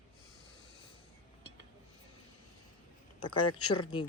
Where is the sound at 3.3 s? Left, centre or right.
Left.